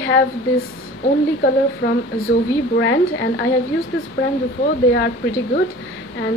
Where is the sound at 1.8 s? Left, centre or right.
Left.